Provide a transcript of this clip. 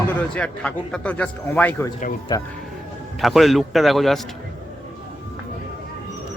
সুন্দর হয়েছে। আর ঠাকুরটা তো জাস্ট অমায়িক হয়েছে ঠাকুরটা, ঠাকুরের লুকটা দেখো জাস্ট।